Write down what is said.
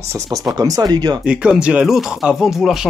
Ça se passe pas comme ça, les gars. Et comme dirait l'autre, avant de vouloir changer